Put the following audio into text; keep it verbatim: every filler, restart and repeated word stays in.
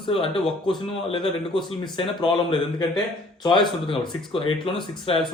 అంటే ఒక క్వశ్చన్ లేదా రెండు క్వశ్చన్ మిస్ అయినా ప్రాబ్లం లేదు, ఎందుకంటే చాయిస్ ఉంటుంది కాబట్టి. సిక్స్ ఎయిట్లోనూ సిక్స్ రాయాల్సి.